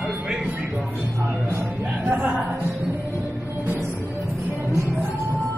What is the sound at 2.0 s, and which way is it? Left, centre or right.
Music, right.